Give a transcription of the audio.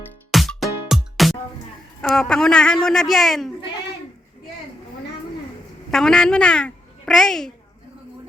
Oh, pangunahan mo na, Bien. Pangunahan mo na. Pray.